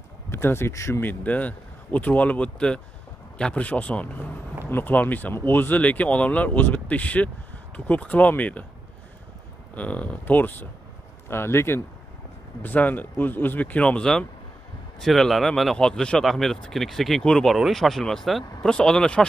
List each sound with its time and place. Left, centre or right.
0.3 s speech: left
1.0 s speech: left
9.8 s speech: left
12.6 s speech: left